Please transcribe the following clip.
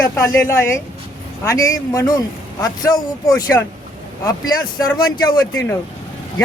आलेलं आहे आणि म्हणून आजचं उपोषण आपल्या सर्वांच्या वतीनं.